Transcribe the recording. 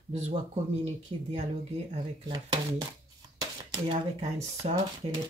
Besoin de communiquer, dialoguer avec la famille. Et avec une sœur qui est.